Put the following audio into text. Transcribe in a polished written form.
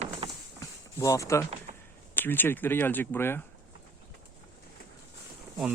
Bu hafta kivil çelikleri gelecek buraya.